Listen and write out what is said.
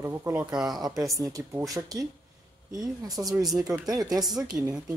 Eu vou colocar a pecinha que puxa aqui. E essas luzinhas que eu tenho essas aqui, né? Tem